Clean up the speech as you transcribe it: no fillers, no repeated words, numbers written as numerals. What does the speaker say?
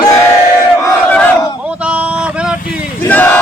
Mamata Banerjee.